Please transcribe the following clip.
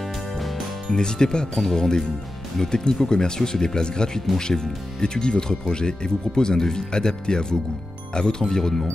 N'hésitez pas à prendre rendez-vous. Nos technico-commerciaux se déplacent gratuitement chez vous, étudient votre projet et vous proposent un devis adapté à vos goûts, à votre environnement.